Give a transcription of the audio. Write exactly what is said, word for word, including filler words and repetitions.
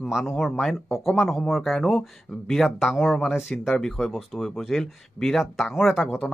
মানুহৰ মাইণ্ড অকণমান সময়ৰ কাৰণেও বিৰাট ডাঙৰ মানে চিন্তাৰ বিষয়বস্তু হৈ পৰিছিল, বিৰাট ডাঙৰ এটা ঘটনা।